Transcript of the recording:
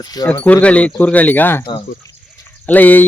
ಕೂರ್ಗಳಿಗ ಅಲ್ಲ.